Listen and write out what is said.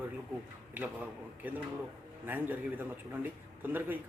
ఇట్లా కేంద్రంలో న్యాయం జరిగే విధంగా చూడండి. తొందరగా.